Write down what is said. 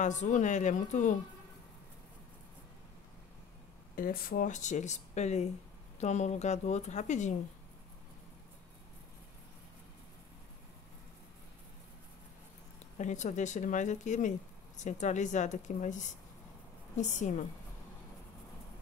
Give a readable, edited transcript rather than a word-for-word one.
Azul, né? Ele é forte, ele toma o lugar do outro rapidinho. A gente só deixa ele mais aqui mesmo, centralizado aqui mais em cima.